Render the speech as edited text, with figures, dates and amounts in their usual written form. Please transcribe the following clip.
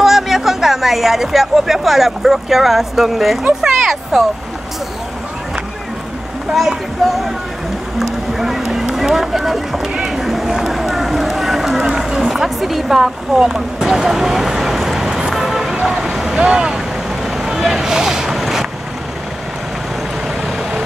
Want mi come go my yard? If yuh hope yuh father broke yuh ass down deh. Move from here so. Right, go. No one get no Taxi Diva come. No.